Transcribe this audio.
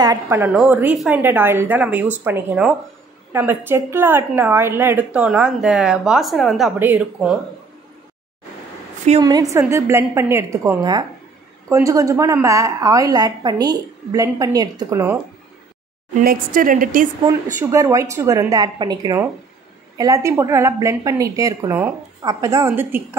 Add பண்ணணும். Refined oil தான் நம்ம யூஸ் பண்ணிக்கணும். நம்ம செக்கில் ஆட்டின ஆயிலெலாம் எடுத்தோன்னா அந்த வாசனை வந்து அப்படியே இருக்கும். ஃபியூ மினிட்ஸ் வந்து பிளெண்ட் பண்ணி எடுத்துக்கோங்க. கொஞ்சம் கொஞ்சமாக நம்ம ஆயில் ஆட் பண்ணி பிளெண்ட் பண்ணி எடுத்துக்கணும். Next 2 teaspoon sugar, white sugar வந்து ஆட் பண்ணிக்கணும். எல்லாத்தையும் போட்டு நல்லா பிளெண்ட் பண்ணிகிட்டே இருக்கணும். அப்போ தான் வந்து திக்காக.